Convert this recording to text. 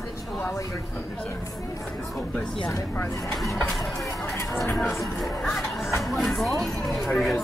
The Chihuahua Yorkie. This whole place. Yeah. How are you guys?